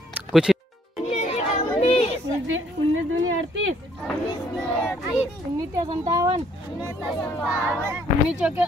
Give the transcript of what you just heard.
कुछ। 19 दूनी 38, 19 57, 19 चौके।